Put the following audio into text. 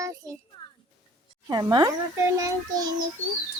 হ্যাঁ মা।